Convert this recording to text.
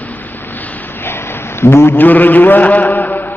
Bujur jua.